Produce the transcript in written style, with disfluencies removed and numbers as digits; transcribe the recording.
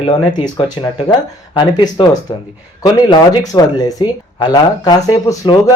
లోనే తీసుకొచ్చినట్టుగా అనిపిస్తూ వస్తుంది. కొన్ని లాజిక్స్ వదిలేసి అలా కాసేపు స్లోగా.